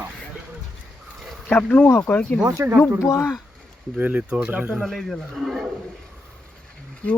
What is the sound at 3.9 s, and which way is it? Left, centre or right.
Speech, right.